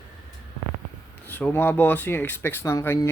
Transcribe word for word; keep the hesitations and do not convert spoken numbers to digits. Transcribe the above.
So mga bossing, yung specs ng kanya.